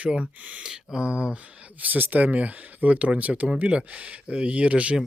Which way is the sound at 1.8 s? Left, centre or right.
Right.